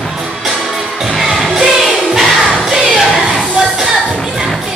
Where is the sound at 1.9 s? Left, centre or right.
Centre.